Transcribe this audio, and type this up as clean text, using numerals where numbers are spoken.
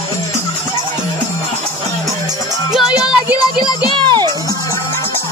Yo, yo, lagi, lagi, lagi.